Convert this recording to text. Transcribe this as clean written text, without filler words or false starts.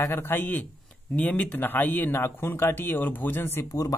कर खाइए, नियमित नहाइए, नाखून काटिए और भोजन से पूर्व।